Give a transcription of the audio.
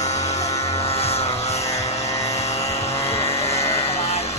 อันตราย